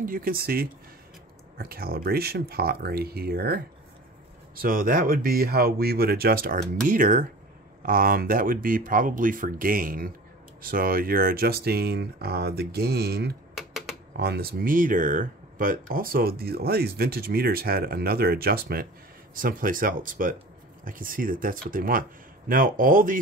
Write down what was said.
You can see our calibration pot right here. So that would be how we would adjust our meter. That would be probably for gain. So you're adjusting the gain on this meter, but also a lot of these vintage meters had another adjustment someplace else, but I can see that that's what they want. Now, all these